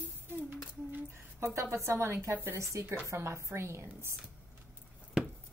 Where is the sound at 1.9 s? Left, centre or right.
Right.